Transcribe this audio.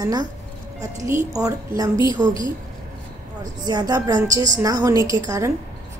पतली और लंबी होगी और ज़्यादा ब्रांचेस ना होने के कारण।